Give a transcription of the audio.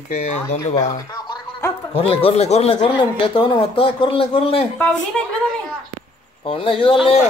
¿Qué? ¿Dónde va? Córrele, córrele, córrele, córrele, que ya te van a matar, córrele, córrele. Paulina, ayúdame. Paulina, ayúdale.